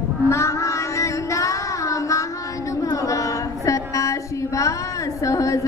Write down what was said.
महानंदा महानुभवा. सदाशिवा सहज.